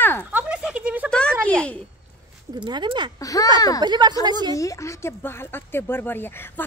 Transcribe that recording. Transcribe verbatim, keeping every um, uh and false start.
अपने से के जेबी सब करा लिया। गम्या गम्या। हां, पहली बार सुनै छियै। अहाँ के बाल अते बड़ बड़ ये।